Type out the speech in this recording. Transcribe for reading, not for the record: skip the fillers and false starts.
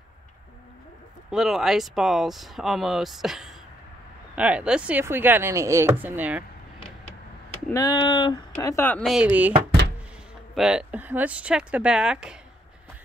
Little ice balls almost. All right, let's see if we got any eggs in there. No, I thought maybe, but let's check the back.